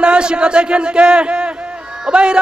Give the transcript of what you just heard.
না, সেটা দেখেন কে? ও ভাইরা।